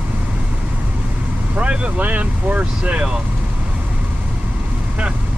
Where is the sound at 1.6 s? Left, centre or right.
Right.